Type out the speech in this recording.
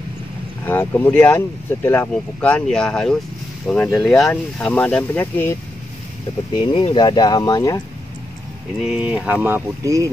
Nah, kemudian setelah pemupukan ya harus pengendalian hama dan penyakit. Seperti ini udah ada hamanya. Ini hama putih.